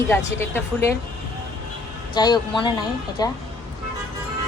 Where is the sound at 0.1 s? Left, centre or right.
Centre.